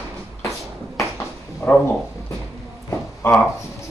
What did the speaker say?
Равно А.